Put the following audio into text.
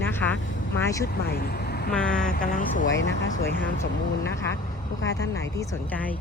นะคะ ไม้ชุดใหม่มากำลังสวยนะคะ สวยงามสมบูรณ์นะคะ ลูกค้าท่านไหนที่สนใจ